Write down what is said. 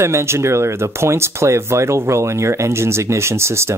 I mentioned earlier, the points play a vital role in your engine's ignition system.